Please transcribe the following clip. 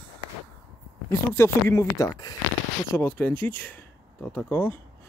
Instrukcja obsługi mówi tak. To trzeba odkręcić. To tako.